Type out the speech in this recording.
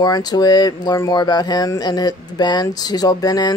More into it, learn more about him and the bands he's all been in.